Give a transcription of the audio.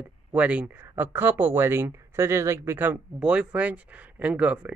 wedding, a couple wedding, such as like become boyfriends and girlfriends.